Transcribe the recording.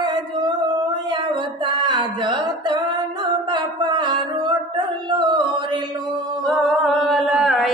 જો આવતા જતન બાપા રોટલો રે લોલ.